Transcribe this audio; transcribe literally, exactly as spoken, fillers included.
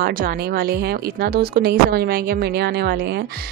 जाने वाले हैं। इतना तो उसको नहीं समझ में आया कि हम इंडिया आने वाले हैं।